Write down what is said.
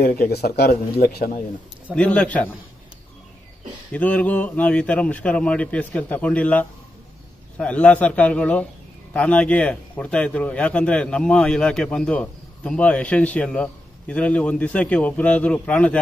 ಏರಿಕೆಗೆ ಸರ್ಕಾರದ ನಿರ್ಲಕ್ಷ್ಯನ ಏನು? ನಿರ್ಲಕ್ಷ್ಯನ. ಇದುವರೆಗೂ ನಾವು ಈ ಥರ ಮುಷ್ಕರ ಮಾಡಿ ಪೇ ಸ್ಕೇಲ್ ತಗೊಂಡಿಲ್ಲ. ಎಲ್ಲ ಸರ್ಕಾರಗಳು ತಾನಾಗಿಯೇ ಕೊಡ್ತಾ ಇದ್ರು. ಯಾಕಂದರೆ ನಮ್ಮ ಇಲಾಖೆ ಬಂದು ತುಂಬ ಎಸೆನ್ಷಿಯಲ್ಲು. ಇದರಲ್ಲಿ ಒಂದು ದಿವಸಕ್ಕೆ ಒಬ್ಬರಾದರೂ ಪ್ರಾಣ.